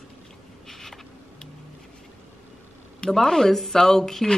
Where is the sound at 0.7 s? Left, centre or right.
Centre.